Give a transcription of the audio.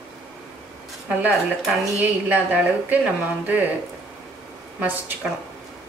நல்லா அதில் தண்ணியே இல்லாத அளவுக்கு நம்ம வந்து மசிச்சுக்கணும்.